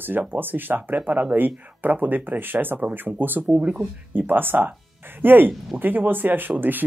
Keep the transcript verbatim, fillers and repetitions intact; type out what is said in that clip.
Você já possa estar preparado aí para poder prestar essa prova de concurso público e passar. E aí, o que que você achou deste